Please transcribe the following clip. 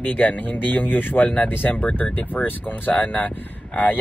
Kaibigan, hindi yung usual na December 31st kung saan na.